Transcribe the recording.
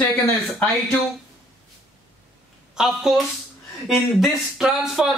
Taken as I2. Of course, in this transformer.